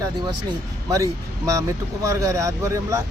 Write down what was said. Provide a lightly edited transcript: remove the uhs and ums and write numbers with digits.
దివస్ని మరి మా మెట్టు కుమార్ గారి ఆధ్వర్యంలో.